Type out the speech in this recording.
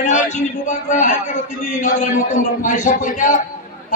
Chini bubagra hai khe tini nograi motom rok phai sok paikha.